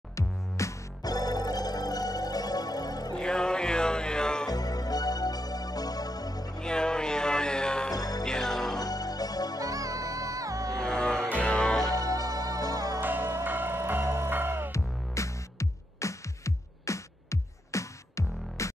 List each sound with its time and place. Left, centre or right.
0.1 s music: left
3.2 s music: centre
4.5 s music: left
6.6 s music: centre
7.9 s music: left
8.2 s music: centre
8.7 s music: left
9.6 s music: right
10.8 s music: centre
12.3 s music: right
13.0 s music: right
14.7 s music: left